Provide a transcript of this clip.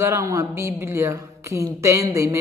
A Bíblia que entendem.